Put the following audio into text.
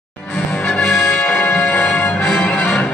(no speech)